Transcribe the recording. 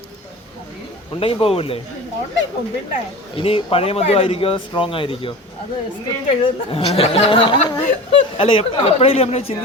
ഉണ്ടെങ്കിൽ പോകൂല്ലേ? ഉണ്ടെങ്കിൽ പിന്നെ. ഇനി പഴയ മധു ആയിരിക്കോ, സ്ട്രോങ് ആയിരിക്കോ? അത് സ്ക്രിപ്റ്റ് എഴുതുന്ന. അല്ല, എപ്പോഴേലും നമ്മൾ ചിന്തി.